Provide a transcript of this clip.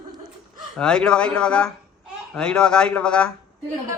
हा, इकडे बघा, इकडे बघा. हा, इकडे बघा, इकडे बघा.